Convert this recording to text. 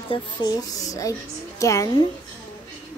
The face again.